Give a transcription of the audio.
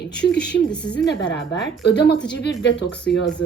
Çünkü şimdi sizinle beraber ödem atıcı bir detoks suyu hazırlayacağız.